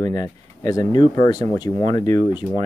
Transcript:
Doing that. As a new person, what you want to do is you want